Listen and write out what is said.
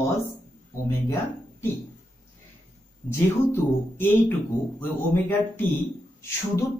Cos omega t। যেহেতু এইটুকু omega t শুধু।